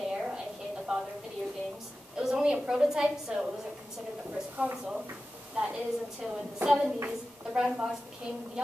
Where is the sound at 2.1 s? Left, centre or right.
Centre.